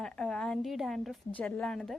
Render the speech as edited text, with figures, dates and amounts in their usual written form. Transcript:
Anti dandruff ജെല്ലാണിത്.